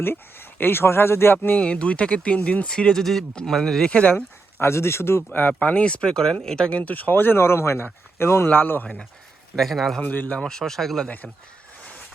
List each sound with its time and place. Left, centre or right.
0.0 s speech: left
1.6 s speech: centre
3.8 s speech: centre
4.6 s speech: left
5.3 s speech: left
9.6 s a man's voice: centre
10.0 s speech: left
10.4 s speech: centre
11.8 s vehicle: centre